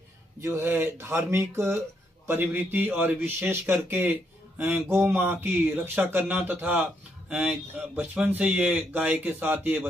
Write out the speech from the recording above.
जो है धार्मिक परिवृत्ति और विशेष करके गौ माँ की रक्षा करना तथा बचपन से ये गाय के साथ ये।